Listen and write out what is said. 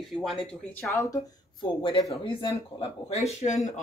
If you wanted to reach out for whatever reason, collaboration,